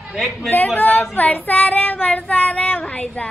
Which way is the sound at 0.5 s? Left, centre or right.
Left.